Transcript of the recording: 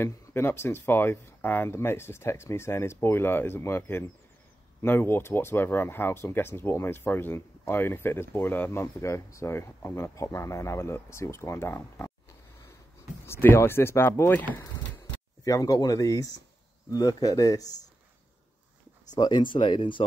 Been up since 5 and the mate's just texted me saying his boiler isn't working. No water whatsoever around the house. I'm guessing his water main's frozen. I only fitted his boiler a month ago, so I'm going to pop round there and have a look, see what's going down. Let's de-ice this bad boy. If you haven't got one of these, look at this. It's like insulated inside.